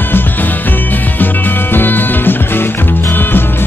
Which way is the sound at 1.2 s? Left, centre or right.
Left.